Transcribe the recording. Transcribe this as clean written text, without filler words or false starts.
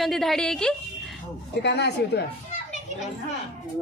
ଧାଡ଼ି ହେଇକି। କାନା ଆସିବ ତୁ?